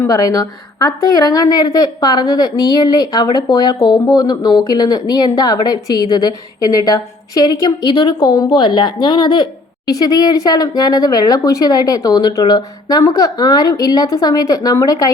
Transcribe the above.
പറയുന്നു, അത്ത ഇറങ്ങാൻ നേരത്തെ പറഞ്ഞത് നീയല്ലേ അവിടെ പോയാൽ കോംബോ ഒന്നും നോക്കില്ലെന്ന്, നീ എന്താ അവിടെ ചെയ്തത് എന്നിട്ടാ? ശരിക്കും ഇതൊരു കോംബോ അല്ല, ഞാനത് വിശദീകരിച്ചാലും ഞാനത് വെള്ള പൂശിയതായിട്ടേ തോന്നിട്ടുള്ളൂ. നമുക്ക് ആരും ഇല്ലാത്ത സമയത്ത് നമ്മുടെ കൈ